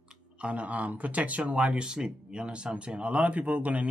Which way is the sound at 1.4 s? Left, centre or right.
Right.